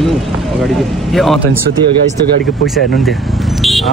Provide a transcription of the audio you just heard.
अगाडिको। ए अँ त नि, सो त्यही हो गाइस, त्यो गाडीको पैसा हेर्नु नि त्यो।